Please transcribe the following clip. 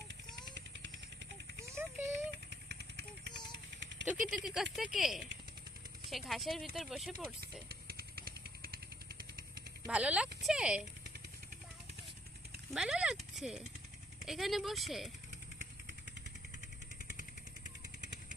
টুকি টুকি করছে কে? সে ঘাসের ভিতর বসে পড়ছে। ভালো লাগছে, ভালো লাগছে এখানে বসে।